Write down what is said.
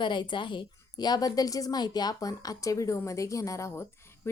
करायचं आहे, याबद्दलचीच माहिती आपण आजच्या व्हिडिओमध्ये घेणार आहोत.